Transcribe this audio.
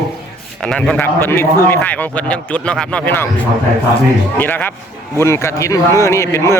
อันนั้นก่อนครับเพิ่นมีคู่มีค่ายของเพิ่นยังจุดเนาะครับเนาะพี่น้อง เข้าใจครับนี่ นี่แหละครับ บุญกฐินมื้อนี้เป็นมื้อ